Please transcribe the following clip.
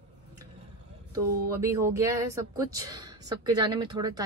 तो अभी हो गया है सब कुछ, सबके जाने में थोड़ा।